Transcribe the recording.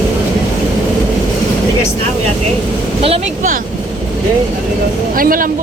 Tigas na, Kuya Te. Malamig pa. Hindi, ano lang. Ay, malambot.